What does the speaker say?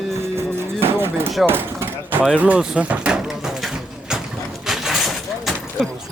115'e aldım. Hayırlı olsun.